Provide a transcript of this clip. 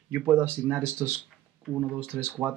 Yo puedo asignar estos 1, 2, 3, 4.